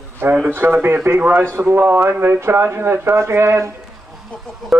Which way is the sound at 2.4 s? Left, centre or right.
Right.